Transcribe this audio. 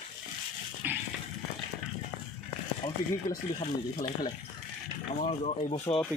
আমাৰ পিকনিক প্লেচটো দেখাম নেকি? ইফালে ইফালে। আমাৰ এইবছৰ।